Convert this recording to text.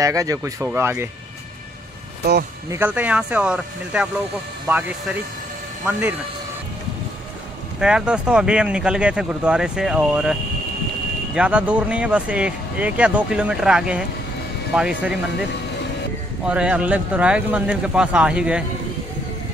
जाएगा जो कुछ होगा आगे। तो निकलते हैं यहाँ से और मिलते हैं आप लोगों को बागेश्वरी मंदिर में। तो यार दोस्तों अभी हम निकल गए थे गुरुद्वारे से और ज़्यादा दूर नहीं है, बस एक या 2 किलोमीटर आगे है बागेश्वरी मंदिर। और यार लग तो रहा है कि मंदिर के पास आ ही गए।